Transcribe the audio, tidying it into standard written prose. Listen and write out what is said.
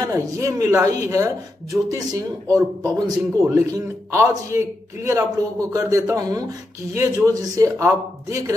ना, ये मिलाई है ज्योति सिंह और पवन सिंह को। लेकिन आज ये क्लियर आप लोगों को कर देता हूं कि ये जो जिसे आप देख रहे